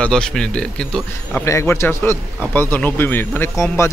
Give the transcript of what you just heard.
10 মিনিটে, কিন্তু আপনি একবার চার্জ করে আপাতত 90 মিনিট, মানে কম বাজেট।